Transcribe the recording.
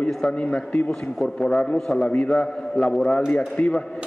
Hoy están inactivos, incorporarlos a la vida laboral y activa.